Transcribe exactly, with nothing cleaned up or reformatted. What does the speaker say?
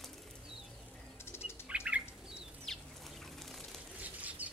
(no speech)